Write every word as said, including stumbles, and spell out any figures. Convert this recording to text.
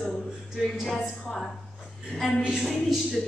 Doing jazz choir. And we finished it.